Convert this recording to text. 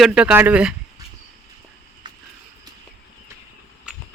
টিকিটটা কাটবে।